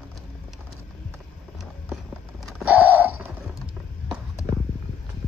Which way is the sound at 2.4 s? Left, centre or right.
Centre.